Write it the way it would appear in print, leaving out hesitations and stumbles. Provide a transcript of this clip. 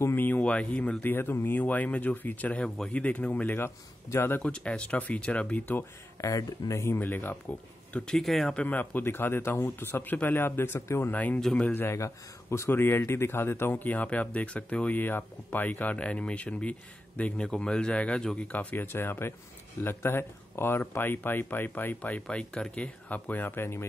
MIUI ही मिलती है, तो MIUI में जो फीचर है वही देखने को मिलेगा, ज़्यादा कुछ एक्स्ट्रा फीचर अभी तो ऐड नहीं मिलेगा आपको। तो ठीक है, यहाँ पे मैं आपको दिखा देता हूँ। तो सबसे पहले आप देख सकते हो 9 जो मिल जाएगा उसको रियलिटी दिखा देता हूँ कि यहाँ पे आप देख सकते हो ये आपको पाई का एनिमेशन भी देखने को मिल जाएगा, जो कि काफ़ी अच्छा यहाँ पे लगता है। और पाई पाई पाई पाई पाई पाई करके आपको यहाँ पे एनिमेशन।